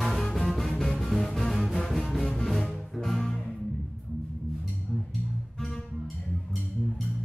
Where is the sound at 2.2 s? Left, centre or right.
Centre.